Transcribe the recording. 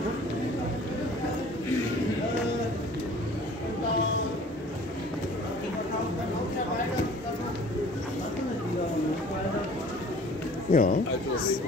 Ja.